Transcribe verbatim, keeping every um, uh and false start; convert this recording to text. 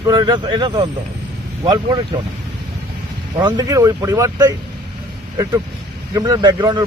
করে এটা এটা তদন্ত হবে। গোয়ালপোখরের কেউ না, করণদিঘির ওই পরিবারটাই একটু ক্রিমিনাল ব্যাকগ্রাউন্ডের।